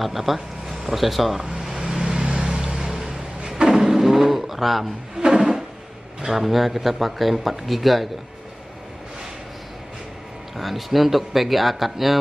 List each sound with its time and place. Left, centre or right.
0.0 s speech: centre
2.0 s vehicle: right
2.7 s vehicle: centre
3.6 s a sound: centre
5.1 s a sound: centre
6.3 s speech: centre
10.6 s speech: centre